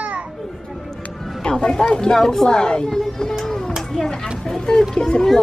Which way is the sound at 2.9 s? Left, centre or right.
Centre.